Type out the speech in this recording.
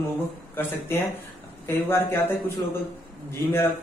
Remove कर सकते हैं। कई बार क्या होता है, कुछ लोग जीमेल।